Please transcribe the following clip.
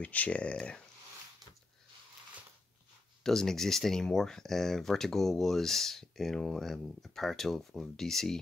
Which doesn't exist anymore. Vertigo was, you know, a part of DC.